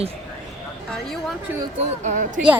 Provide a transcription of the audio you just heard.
You want to go take